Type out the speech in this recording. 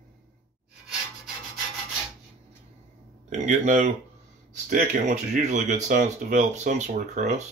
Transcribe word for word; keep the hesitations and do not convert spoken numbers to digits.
Didn't get no sticking, which is usually a good sign it's developed some sort of crust.